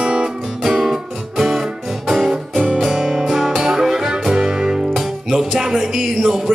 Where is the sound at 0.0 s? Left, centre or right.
Right.